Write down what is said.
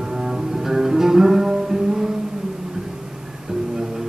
(no speech)